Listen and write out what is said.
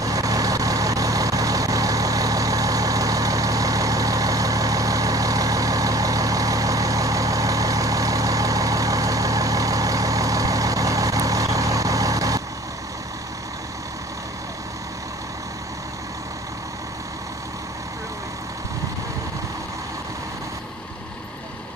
Really?